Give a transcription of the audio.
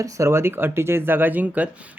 सर्वाधिक 48 जागा जिंकत.